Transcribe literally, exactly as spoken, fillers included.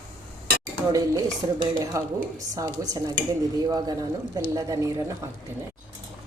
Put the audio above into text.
ನೋಡಿ, ಇಲ್ಲಿ ಹೆಸರುಬೇಳೆ ಹಾಗೂ ಸಾಗು ಚೆನ್ನಾಗಿ ಬೆಂದಿದೆ. ಇವಾಗ ನಾನು ಬೆಲ್ಲದ ನೀರನ್ನು ಹಾಕ್ತೇನೆ.